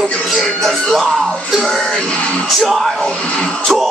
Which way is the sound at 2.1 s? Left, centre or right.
Left.